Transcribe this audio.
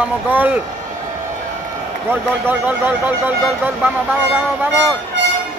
Vamos, gol. Gol, gol, gol, gol, gol, gol, gol, gol, gol. Vamos, vamos, vamos, vamos.